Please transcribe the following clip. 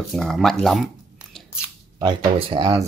Mạnh lắm. Đây tôi sẽ.